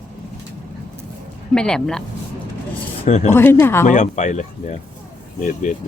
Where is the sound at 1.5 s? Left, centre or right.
Centre.